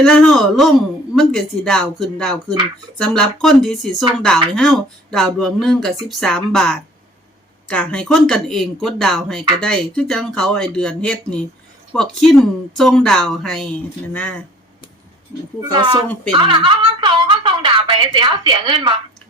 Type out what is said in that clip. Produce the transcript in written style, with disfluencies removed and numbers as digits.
ลาเฮาลงมันก็สิดาวขึ้นดาวขึ้นสำหรับคนที่สิส่งดาวให้เฮาดาวดวงหนึ่งก็13 บาท ก็ให้คนกันเองกดดาวให้ก็ได้คือจั่งเขาไอ้เดือนเฮ็ดนี่ พวกคินส่งดาวให้นั่นนะ ผู้เขาส่งเป็น เอาละเขาส่งดาวไปสิเขาเสียเงินบ่